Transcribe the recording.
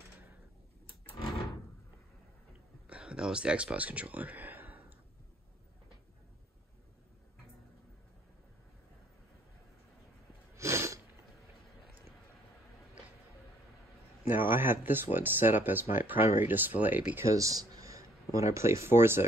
That was the Xbox controller. Now I have this one set up as my primary display because when I play Forza